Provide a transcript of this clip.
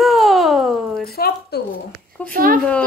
সব তো খুব সুন্দর।